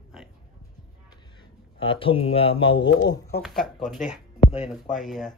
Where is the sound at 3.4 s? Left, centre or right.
Centre.